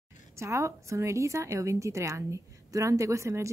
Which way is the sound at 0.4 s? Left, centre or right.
Right.